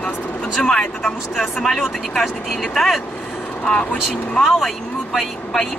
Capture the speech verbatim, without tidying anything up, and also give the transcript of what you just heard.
Нас тут поджимает, потому что самолеты не каждый день летают, очень мало, и мы боимся.